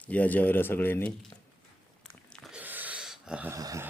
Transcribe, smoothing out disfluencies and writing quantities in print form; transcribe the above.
या जेवायला सगळ्यांनी. आहा.